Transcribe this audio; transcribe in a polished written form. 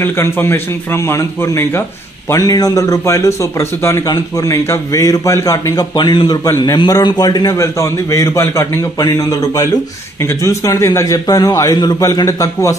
Confirmation from Anantapur ఇంకా 1200 రూపాయలు. So ప్రస్తుతానికి అనంతపూర్ ఇంకా 1000 రూపాయలు కాటన్ ఇంకా 1200 రూపాయలు. నెంబర్ 1 క్వాలిటీనే వెళ్తా ఉంది. 1000 రూపాయలు కాటన్ ఇంకా 1200 రూపాయలు. ఇంకా చూసుకున్నట్టు ఇందాక చెప్పాను 500 రూపాయల కంటే తక్కువ.